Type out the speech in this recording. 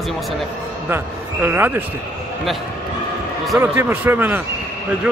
Se nekako. Da. Jel radiš ti? Ne. Dobro, ti imaš vremena, međutim.